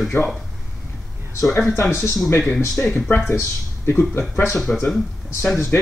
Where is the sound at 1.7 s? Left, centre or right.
Left.